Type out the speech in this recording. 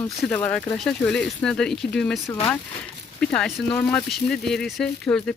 De var arkadaşlar. Şöyle üstüne de iki düğmesi var. Bir tanesi normal pişimde, diğeri ise közde.